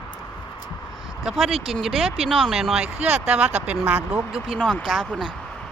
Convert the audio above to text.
ก็พอได้กินอยู่เด้พี่น้องหน่อยๆเครือแต่ว่าก็เป็นหมากดกอยู่พี่น้องจ้าพุ่นน่ะ